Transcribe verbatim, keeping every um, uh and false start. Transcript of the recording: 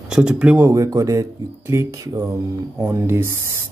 So to play what we recorded, you click um, on this.